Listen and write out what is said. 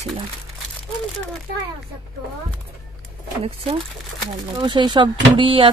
দেখছো, সেই সব চুড়ি।